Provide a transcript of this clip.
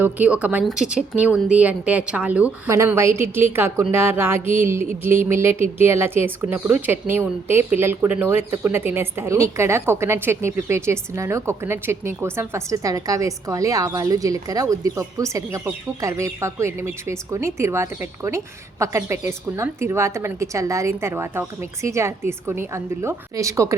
ఒక మంచి చట్నీ ఉంది అంటే చాలు. మనం వైట్ ఇడ్లీ కాకుండా రాగి ఇడ్లీ, మిల్లెట్ ఇడ్లీ అలా చేసుకున్నప్పుడు చట్నీ ఉంటే పిల్లలు కూడా నోరెత్తకుండా తినేస్తారు. ఇక్కడ కోకోనట్ చట్నీ ప్రిపేర్ చేస్తున్నాను. కోకోనట్ చట్నీ కోసం ఫస్ట్ తడకా వేసుకోవాలి. ఆవాలు, జీలకర్ర, ఉద్దిపప్పు, శనగపప్పు, కరివేపాకు, ఎండుమిర్చి వేసుకొని తిరువాత పెట్టుకొని పక్కన పెట్టేసుకున్నాం. తిరువాత మనకి చల్లారిన తర్వాత ఒక మిక్సీ జార్ తీసుకొని అందులో ఫ్రెష్ కోకోనట్.